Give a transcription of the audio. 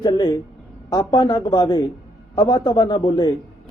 چلے، آپا نہ گواوے، اوا توا نہ بولے۔